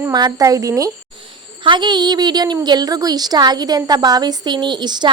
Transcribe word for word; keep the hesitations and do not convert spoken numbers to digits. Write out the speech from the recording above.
ಮಾಡ್ತಾ ಇದ್ದೀನಿ. ಹಾಗೆ ಈ ವಿಡಿಯೋ ನಿಮ್ಗೆಲ್ರಿಗೂ ಇಷ್ಟ ಆಗಿದೆ ಅಂತ ಭಾವಿಸ್ತೀನಿ. ಇಷ್ಟ.